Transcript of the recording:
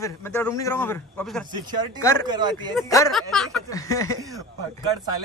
फिर मैं तेरा रूम नहीं कराऊंगा, फिर वापस कर। सिक्योरिटी कर करवाती है कर। पकड़ साले।